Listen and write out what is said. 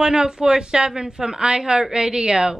104.7 from iHeartRadio.